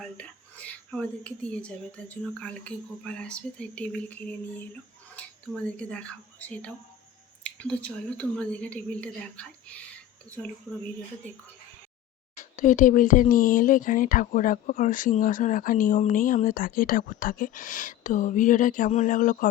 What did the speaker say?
গোপালটা আমাদেরকে দিয়ে যাবে, তার জন্য কালকে গোপাল আসবে, তাই টেবিল কিনে নিয়ে এলো, তোমাদেরকে দেখাবো সেটাও। তো চলো তোমাদেরকে টেবিলটা দেখাই, তো চলো পুরো ভিডিওটা দেখো। তো এই টেবিলটা নিয়ে এলো, এখানে ঠাকুর রাখবো, কারণ সিংহাসন রাখার নিয়ম নেই, আমাদের তাকেই ঠাকুর থাকে। তো ভিডিওটা কেমন লাগলো।